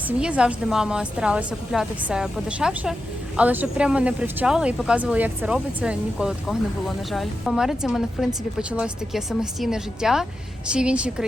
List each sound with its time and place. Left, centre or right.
0.2 s speech: centre